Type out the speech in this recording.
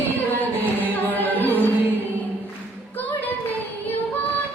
ജീവനേ വളരൂ നീ. കുട നെയ്യുവാൻ.